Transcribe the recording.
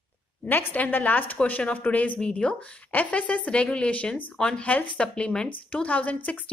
Next and the last question of today's video, FSS regulations on health supplements 2016.